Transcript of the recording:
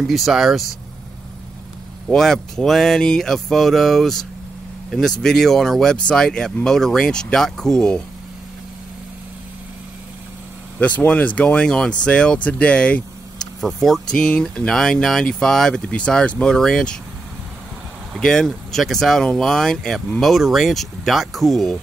Bucyrus. We'll have plenty of photos in this video on our website at motorranch.cool. This one is going on sale today for $14,995 at the Bucyrus Motor Ranch. Again, check us out online at motorranch.cool.